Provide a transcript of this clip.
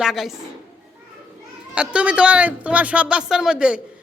লাগাইছে। আর তুমি তোমার তোমার সব বাচ্চার মধ্যে।